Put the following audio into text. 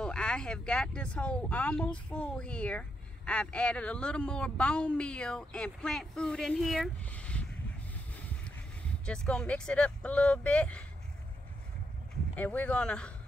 I have got this hole almost full here. I've added a little more bone meal and plant food in here. Just gonna mix it up a little bit, and we're gonna